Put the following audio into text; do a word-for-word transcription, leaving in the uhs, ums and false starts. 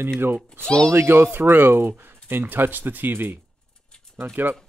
I need to slowly go through and touch the T V. Now get up.